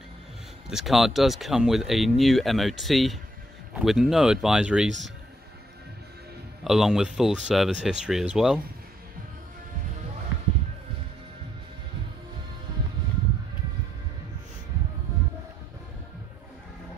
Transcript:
This car does come with a new MOT with no advisories, along with full service history as well.